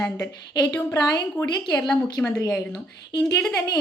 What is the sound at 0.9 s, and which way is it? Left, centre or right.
A woman's voice, left.